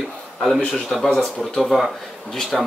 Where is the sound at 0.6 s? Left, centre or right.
Left.